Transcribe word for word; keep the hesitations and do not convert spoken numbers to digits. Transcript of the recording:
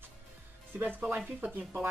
Se tivesse que falar em FIFA, tinha que falar.